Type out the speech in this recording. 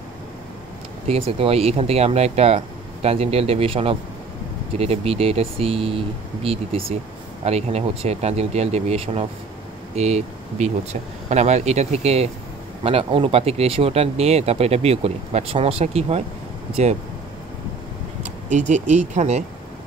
ঠিক আছে? তো এখান থেকে আমরা একটা tangential deviation of, যদি এটা বি দেয়, এটা সি বি দিতেছি, আর এখানে হচ্ছে tangential deviation of A B হচ্ছে, মানে আমার এটা থেকে মানে অনুপাতিক রেশিওটা নিয়ে তারপর এটা বিয়োগ করি। বাট সমস্যা কি হয় যে এই যে এইখানে।